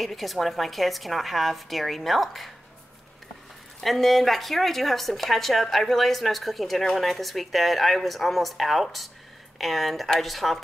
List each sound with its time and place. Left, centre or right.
0.0 s speech: centre
3.8 s speech: centre